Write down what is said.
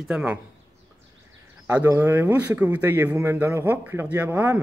Évidemment. Adorerez-vous ce que vous taillez vous-même dans le roc, leur dit Abraham?